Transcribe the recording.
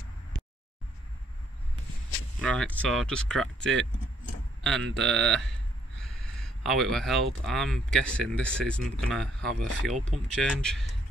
Right, so I've just cracked it, and how it were held, I'm guessing this isn't gonna have a fuel pump change.